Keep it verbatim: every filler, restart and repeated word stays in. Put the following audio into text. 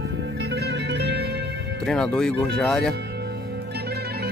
Treinador Igor Jária.